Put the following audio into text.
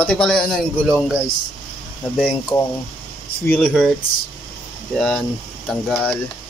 Pati pala yung, ano, yung gulong guys, na bengkong. It really hurts. Yan, tanggal.